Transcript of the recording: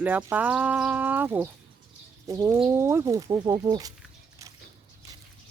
แล้วป้าผู้ โอ้โหผู้ผู้ผู้ผู้